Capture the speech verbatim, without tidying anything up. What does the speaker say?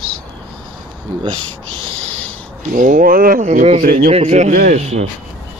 Не, употреб... не употребляешь? Ну?